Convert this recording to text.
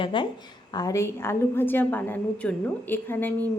জায়গায়। আর এই আলু ভাজা বানানোর জন্য এখানে আমি